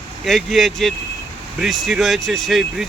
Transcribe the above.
এগিয়ে যে ব্রিজটি রয়েছে সেই ব্রিজ।